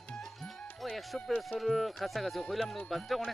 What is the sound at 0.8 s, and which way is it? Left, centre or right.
Speech, centre.